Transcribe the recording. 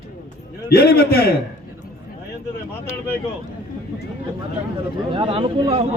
ಹೇಳಿ ಮತ್ತೆ. ಮಾತಾಡಬೇಕು.